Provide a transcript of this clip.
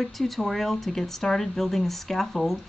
Quick tutorial to get started building a scaffold.